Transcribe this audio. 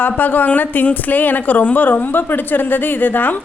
பாப்பாவுக்கு வாங்கின திங்ஸ்லேயே எனக்கு ரொம்ப ரொம்ப பிடிச்சிருந்தது இதுதான்.